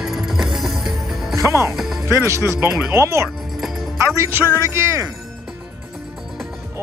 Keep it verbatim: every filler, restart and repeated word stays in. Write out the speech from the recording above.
Come on, finish this bonus. One more. I re-triggered again.